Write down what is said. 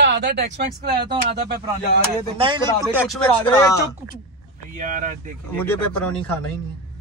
आधा takes max कराया था, आधा पेपरोनी। यार ये नहीं, तू टेक्स मैक्स करा। यार आज देखिए मुझे पेपरोनी खाना ही नहीं है।